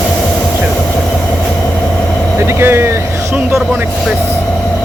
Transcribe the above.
ছেড়ে যাচ্ছে। এদিকে সুন্দরবন এক্সপ্রেস।